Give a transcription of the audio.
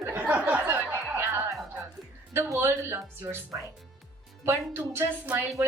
The world loves your smile, पण तुमच्या स्माइलमुळे.